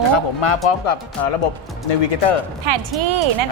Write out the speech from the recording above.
นะครับผมมาพร้อมกับระบบ Navigator แผนที่นั่น